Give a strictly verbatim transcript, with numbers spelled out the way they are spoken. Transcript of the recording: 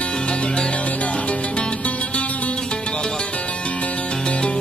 الله.